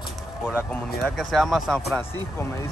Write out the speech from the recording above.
Por la comunidad que se llama San Francisco, me dice.